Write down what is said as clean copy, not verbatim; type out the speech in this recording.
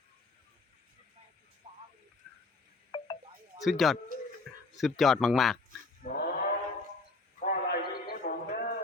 สุดยอด สุดยอดมากๆ